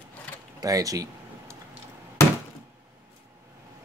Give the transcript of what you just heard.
I ain't cheap.